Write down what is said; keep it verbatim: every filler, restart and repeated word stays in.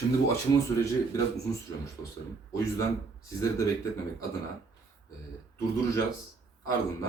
Şimdi bu açılma süreci biraz uzun sürüyormuş dostlarım. O yüzden sizleri de bekletmemek adına e, durduracağız. Ardından.